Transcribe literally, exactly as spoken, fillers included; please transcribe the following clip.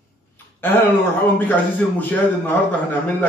أهلا ومرحبا بك عزيزي المشاهد. النهارده هنعمل لك.